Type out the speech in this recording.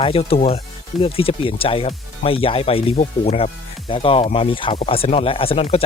ายเจ้าตัวเลือกที่จะเปลี่ยนใจครับไม่ย้ายไปลิเวอร์พูลนะครับแล้วก็มามีข่าวกับอาร์เซนอลและอาร์เซนอลก็จะ